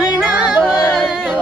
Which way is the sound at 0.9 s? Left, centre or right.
Centre.